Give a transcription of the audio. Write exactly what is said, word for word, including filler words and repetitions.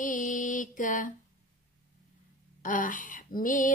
أحمل.